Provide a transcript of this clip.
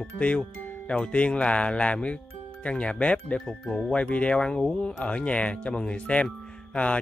Mục tiêu đầu tiên là làm cái căn nhà bếp để phục vụ quay video ăn uống ở nhà cho mọi người xem.